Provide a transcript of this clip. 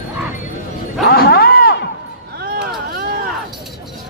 ఆహా!